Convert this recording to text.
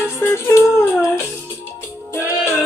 Just the two of us.